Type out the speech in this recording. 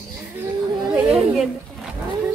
भैया।